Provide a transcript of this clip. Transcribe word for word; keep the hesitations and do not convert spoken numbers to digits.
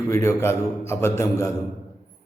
Video కాదు, అబద్ధం కాదు.